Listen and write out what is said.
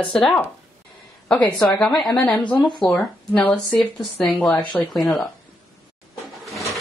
Test it out. Okay, so I got my M&Ms on the floor. Now let's see if this thing will actually clean it up.